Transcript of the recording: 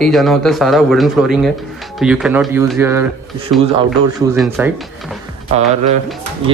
ही जाना होता है, सारा वुडन फ्लोरिंग है, तो you can not use your shoes, outdoor shoes inside. और ये।